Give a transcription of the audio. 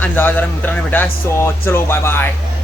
आणि जावा जरा मित्रांना भेटा. सो चलो, बाय बाय.